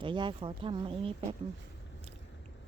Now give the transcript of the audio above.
เดี๋ยวยายขอทำไอ้นี่แป๊บนึง